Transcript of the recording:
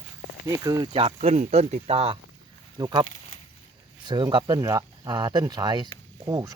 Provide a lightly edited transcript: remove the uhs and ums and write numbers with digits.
นี่คือจากขึ้นต้นติดตา ดูครับ เสริมกับต้นสายคู่